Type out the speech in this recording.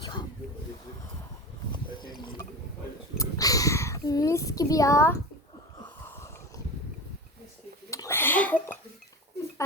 Mis gibi ya.